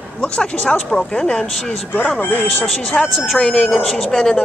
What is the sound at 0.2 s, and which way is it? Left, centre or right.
Speech, centre.